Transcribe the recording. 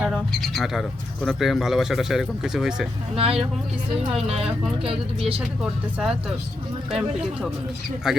18। 18। কোনো প্রেম ভালোবাসাটা সেরকম কিছু হয়েছে? না, এরকম কিছুই হয় না। এখন কেউ যদি বিয়ের সাথে করতে চায় তো প্রেম পীড়িত হবে। আগে।